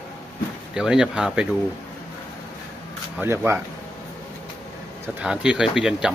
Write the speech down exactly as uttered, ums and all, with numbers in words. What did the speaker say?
เดี๋ยววันนี้จะพาไปดู เขาเรียกว่า สถานที่เคยไปเรียนจำ